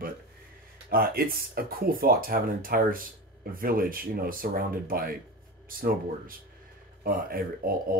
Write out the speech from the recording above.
But it's a cool thought to have an entire village, you know, surrounded by snowboarders all